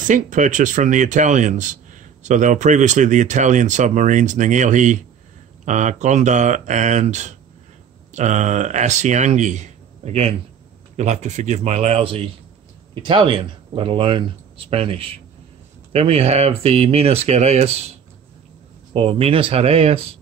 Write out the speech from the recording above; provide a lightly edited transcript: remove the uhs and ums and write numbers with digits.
Think purchased from the Italians. So they were previously the Italian submarines, Nangeli, Conda, and Asianghi. Again, you'll have to forgive my lousy Italian, let alone Spanish. Then we have the Minas Gerais, or Minas Gerais.